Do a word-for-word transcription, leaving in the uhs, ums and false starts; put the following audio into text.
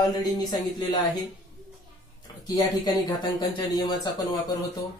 Already मी सांगितलेलं आहे की या ठिकाणी घातांकांच्या नियमाचा पण वापर होतो.